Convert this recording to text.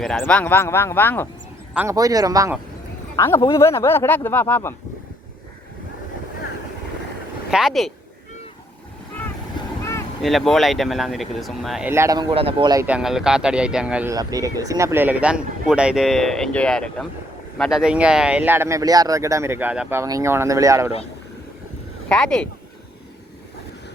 வராது. வாங்க வாங்க வாங்க வாங்க, அங்கே போயிட்டு வரோம் வாங்க. அங்கே போய் வேணும் வேறு கிடக்குது, வா பாப்போம். கேட்டி இதில் போல் ஐட்டம் எல்லாம் இருக்குது. சும்மா எல்லா இடமும் கூட அந்த போல் ஐட்டங்கள், காத்தாடி ஐட்டங்கள் அப்படி இருக்குது. சின்ன பிள்ளைகளுக்கு தான் கூட இது என்ஜாயாக இருக்கும். மற்றது இங்கே எல்லா இடமே விளையாடுறதுக்கு இடம் இருக்காது. அப்போ அவங்க இங்கே கொண்டு வந்து விளையாட விடுவாங்க. கேட்டி.